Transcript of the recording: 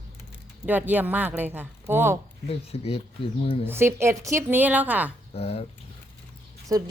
ยอดเยี่ยมมากเลยค่ะพ่อ ได้11ฝีมือเนี่ย 11คลิปนี้แล้วค่ะ แต่ สุด